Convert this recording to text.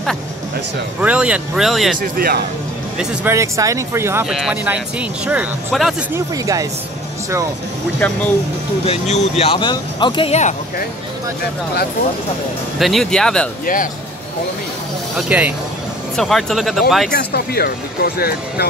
So Brilliant, brilliant. This is the art. This is very exciting for you, huh, for 2019. Yes. Sure. Absolutely. What else is new for you guys? So we can move to the new Diavel. Okay, yeah. Okay. Next platform. The new Diavel. Yes. Follow me. Okay. It's so hard to look at the bikes. Or we can stop here because no.